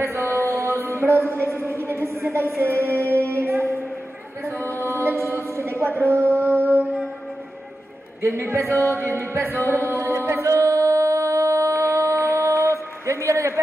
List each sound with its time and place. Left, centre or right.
0.0 s mantra: right
0.6 s music: right
1.4 s a sound: right
4.5 s music: right
6.5 s music: left
8.2 s music: right